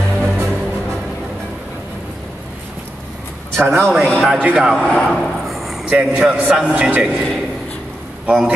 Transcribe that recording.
陳克榮大主教、鄭卓生主席、黃。